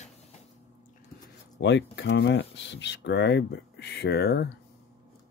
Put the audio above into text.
Like, comment, subscribe, share.